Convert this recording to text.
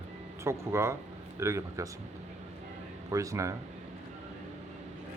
초크가 이렇게 바뀌었습니다. 보이시나요?